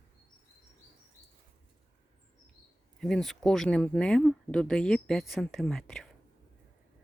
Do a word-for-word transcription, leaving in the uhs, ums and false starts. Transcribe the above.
Він з кожним днем додає п'ять сантиметрів.